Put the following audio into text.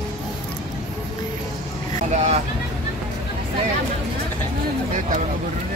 Ada ini calon gubernurnya.